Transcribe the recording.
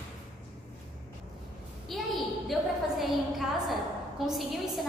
E aí, deu para fazer aí em casa? Conseguiu ensinar?